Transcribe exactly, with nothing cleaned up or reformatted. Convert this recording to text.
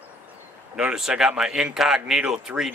Notice I got my incognito three